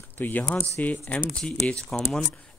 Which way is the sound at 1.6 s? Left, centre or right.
Centre.